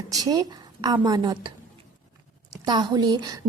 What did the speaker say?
আছে আমানত। তাহলে।